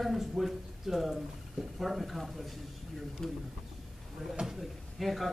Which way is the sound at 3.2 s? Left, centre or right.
Centre.